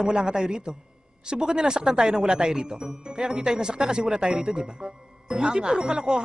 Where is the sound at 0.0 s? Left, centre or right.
Right.